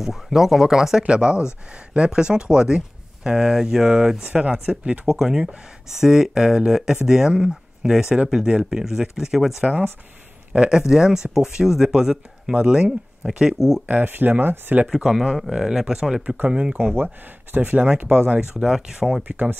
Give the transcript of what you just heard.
Vous. Donc, on va commencer avec la base. L'impression 3D, il y a différents types. Les trois connus, c'est le FDM, le SLA et le DLP. Je vous explique la différence. FDM, c'est pour Fused Deposit Modeling, okay, ou filament. C'est la plus commune, l'impression la plus commune qu'on voit. C'est un filament qui passe dans l'extrudeur, qui fond, et puis comme